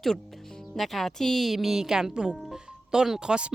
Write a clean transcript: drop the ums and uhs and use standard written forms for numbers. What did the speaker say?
จุด นะคะที่มีการปลูกต้นคอส